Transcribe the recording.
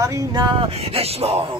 Marina, laisse-moi.